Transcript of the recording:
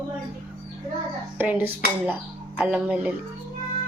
2 స్పూన్ల అల్లం వెల్లుల్లి.